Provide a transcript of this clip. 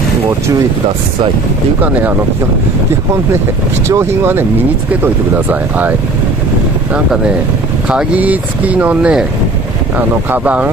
ご注意ください。っていうかね、基本ね、貴重品はね、身につけといてください。はい。なんかね、鍵付きのね、カバン。